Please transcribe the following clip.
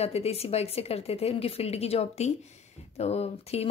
जाते थे, इसी बाइक से करते थे। उनकी फील्ड की जॉब थी तो थी।